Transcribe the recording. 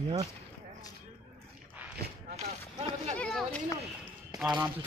आराम से।